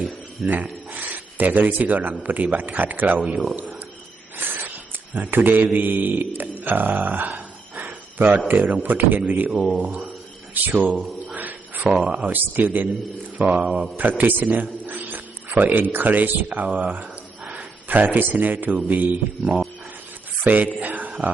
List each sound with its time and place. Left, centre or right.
0.4 s speech: right
4.4 s a sound: right
5.1 s a man's voice: right
6.7 s a sound: right
8.4 s a man's voice: right
11.3 s a sound: right
12.2 s a man's voice: right
13.4 s speech: right
13.9 s a man's voice: right
20.4 s speech: right
20.7 s mantra: right